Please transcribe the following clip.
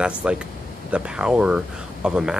That's like the power of a